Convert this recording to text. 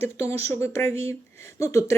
В тому, що ви праві. Ну, тут